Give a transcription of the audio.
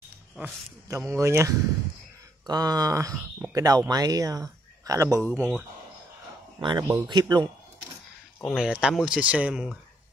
Chào mọi người nha. Có một cái đầu máy khá là bự mọi người. Máy nó bự khiếp luôn. Con này là 80cc mọi người.